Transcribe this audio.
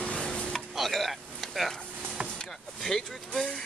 Look at that. Got a Patriots beer.